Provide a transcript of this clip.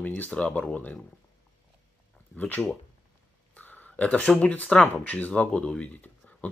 министра обороны. Вы чего? Это все будет с Трампом через 2 года, увидите. Ну,